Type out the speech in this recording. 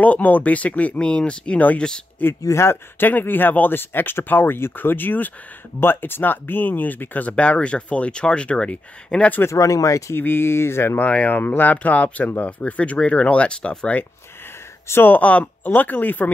Float mode basically it means, you know, you have, technically you have all this extra power you could use, but it's not being used because the batteries are fully charged already. And that's with running my TVs and my laptops and the refrigerator and all that stuff, right? So luckily for me,